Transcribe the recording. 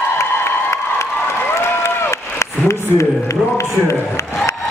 В смысле? Громче!